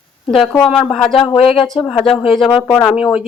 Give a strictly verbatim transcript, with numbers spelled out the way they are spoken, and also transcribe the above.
দেখো আমার ভাজা হয়ে গেছে। ভাজা হয়ে যাওয়ার পর আমি ওই।